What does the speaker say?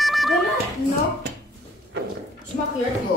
No. Smaak.